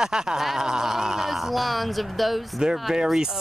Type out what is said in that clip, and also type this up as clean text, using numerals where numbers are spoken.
That along those lines of those They're very